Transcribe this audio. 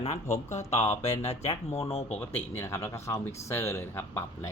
นั้นผมก็ต่อเป็นแจ็ค mono ปกตินี่นะครับ แล้วก็เข้ามิกเซอร์เลยนะครับ ปรับใน